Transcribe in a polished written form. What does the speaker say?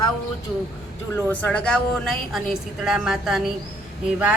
ખાવું, ચૂલો સળગાવવો નહીં અને શીતળા માતાની વાત.